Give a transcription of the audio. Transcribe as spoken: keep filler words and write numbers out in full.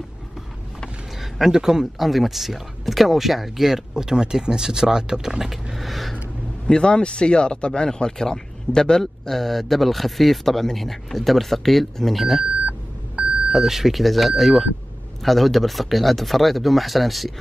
عندكم أنظمة السيارة. نتكلم أول شيء عن الجير اوتوماتيك من ست سرعات توبترونيك. نظام السيارة طبعا اخوان الكرام double آه double خفيف طبعا من هنا، ال double ثقيل من هنا. هذا إيش فيه كذا زاد؟ أيوه هذا هو ال double الثقيل، عاد فريته بدون ما أحس على نفسي.